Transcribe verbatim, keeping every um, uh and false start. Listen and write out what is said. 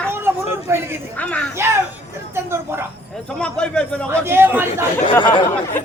ஊர்ல முருகர் கோயில் இருக்குது. ஆமா. ஏன் திருச்செந்தூர் போறோம்? சும்மா போய் போய் போய். அதே மாதிரி தான்.